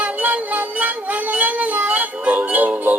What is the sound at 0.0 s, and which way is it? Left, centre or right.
Music, right.